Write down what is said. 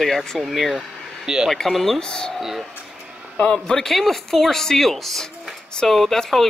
The actual mirror, like coming loose. Yeah. But it came with 4 seals, so that's probably